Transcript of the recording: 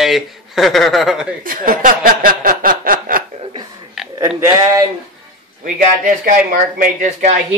And then we got this guy. Mark made this guy. He